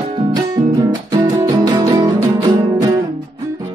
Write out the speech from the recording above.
(no speech)